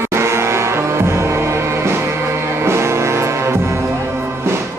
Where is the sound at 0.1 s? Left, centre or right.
Right.